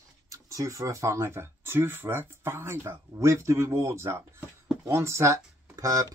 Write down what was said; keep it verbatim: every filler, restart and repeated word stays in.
Two for a fiver. Two for a fiver with the rewards app. One set per.